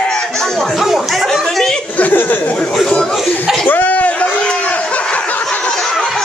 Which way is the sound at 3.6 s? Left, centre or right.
Left.